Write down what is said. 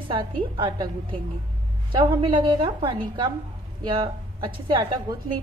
साथ ही आटा गूंथेंगे। जब हमें लगेगा पानी कम या अच्छे से आटा गूंथ नहीं।